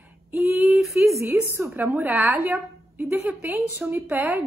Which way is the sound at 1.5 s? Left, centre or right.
Right.